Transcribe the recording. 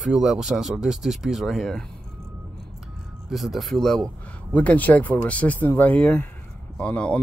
Fuel level sensor, this piece right here. This is the fuel level. We can check for resistance right here on